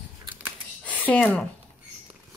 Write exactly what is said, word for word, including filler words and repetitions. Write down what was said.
Feno.